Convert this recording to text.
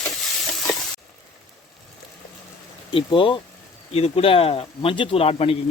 இப்போது இது கூட மஞ்சத்தூள் ஆட் பண்ணிக்கிங்க.